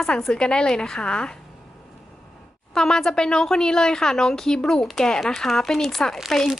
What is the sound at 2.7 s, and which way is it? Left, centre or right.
Speech, centre.